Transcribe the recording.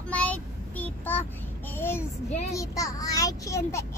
My tita is Tita Arch in the